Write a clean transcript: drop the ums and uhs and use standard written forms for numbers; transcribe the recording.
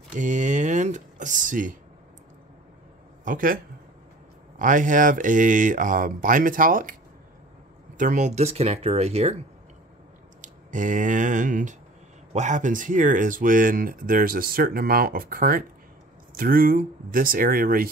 And let's see. Okay. I have a bimetallic thermal disconnector right here. And what happens here is when there's a certain amount of current through this area right